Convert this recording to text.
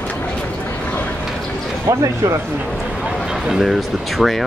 And there's the tram.